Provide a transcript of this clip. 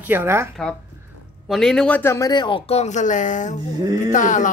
เขียวนะ ครับ วันนี้นึกว่าจะไม่ได้ออกกล้องซะแล้วพี่ต้าเรา